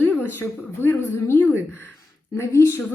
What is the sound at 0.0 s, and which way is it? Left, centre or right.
A woman's voice, left.